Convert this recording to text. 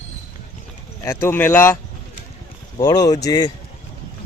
এত মেলা বড় যে।